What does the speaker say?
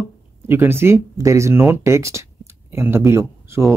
You can see there is no text in the below. So